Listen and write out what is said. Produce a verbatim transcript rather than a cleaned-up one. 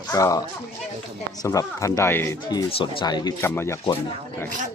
ก็ สำหรับท่านใดที่สนใจกิจกรรมมายากลนะ